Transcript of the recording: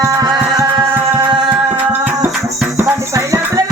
బండి పైన.